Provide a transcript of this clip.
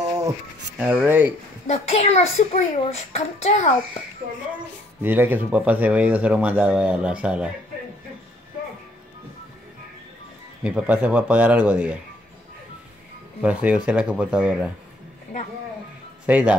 All right. The camera superheroes come to help. Dile que su papá se va a ir a hacer un mandado a la sala. Mi papá se fue a pagar algo, día. Por eso yo usé la computadora. No. Say that.